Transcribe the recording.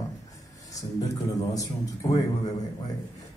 C'est une belle collaboration en tout cas. Oui.